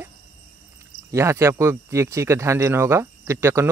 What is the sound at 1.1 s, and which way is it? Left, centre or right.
Speech, centre.